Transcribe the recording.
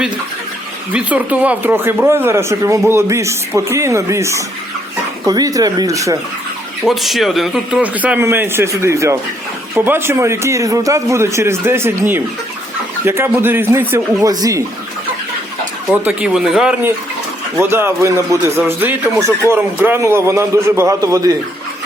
Відсортував трохи бройлера, щоб йому було більш спокійно, більш повітря більше. От ще один. Тут трошки саме менше я сюди взяв. Побачимо, який результат буде через 10 днів. Яка буде різниця у вазі. От такі вони гарні. Вода повинна бути завжди, тому що корм гранула, вона дуже багато води.